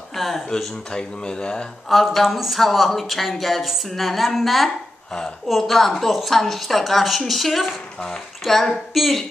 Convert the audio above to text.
Hə. Özünü təqdim elə. Ağdamın Salahlı kəngərisindənəm mən. Hə. Oradan 93-də qaçmışıq. Hə. Gəlib bir.